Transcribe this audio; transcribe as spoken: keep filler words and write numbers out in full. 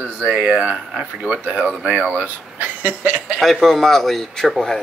This is a, uh, I forget what the hell the male is. Hypo Motley triple het.